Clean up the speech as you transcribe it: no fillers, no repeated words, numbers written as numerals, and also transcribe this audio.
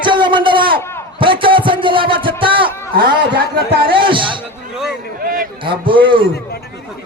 మండలం, ప్రకాశం జిల్లా చెత్త. జాగ్రత్త హరీష్. అబ్బో.